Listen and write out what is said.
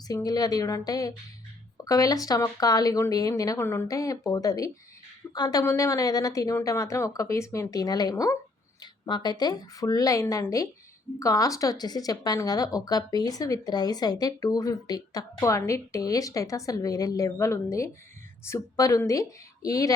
సింగిల్గా దిగడం అంటే ఒకవేళ స్టమక్ ఖాళీగా ఉండి ఏం తినకుండా ఉంటే పోతుంది. అంతకుముందే మనం ఏదైనా తిని ఉంటే మాత్రం ఒక్క పీస్ మేము తినలేము. మాకైతే ఫుల్ అయిందండి. కాస్ట్ వచ్చేసి చెప్పాను కదా, ఒక piece with rice అయితే 250, తక్కువ అండి. టేస్ట్ అయితే అసలు వేరే లెవెల్ ఉంది, సూపర్ ఉంది. ఈ.